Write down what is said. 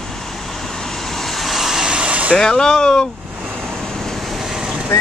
Say hello.